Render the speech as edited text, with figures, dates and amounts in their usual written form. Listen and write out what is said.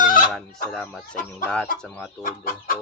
Maraming salamat sa inyong lahat sa mga tulong.